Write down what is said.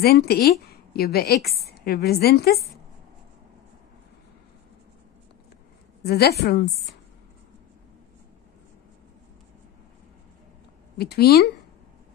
إيه؟ يبقى x represents the difference between.